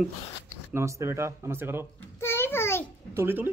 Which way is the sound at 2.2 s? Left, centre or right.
Centre.